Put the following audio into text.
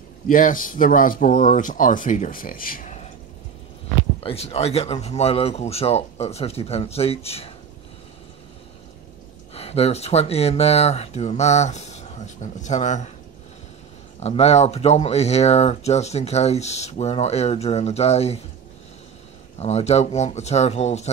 Yes, the Rasborers are feeder fish. Basically, I get them from my local shop at 50 pence each. There's 20 in there, do the math, I spent a tenner. And they are predominantly here just in case we're not here during the day. And I don't want the turtles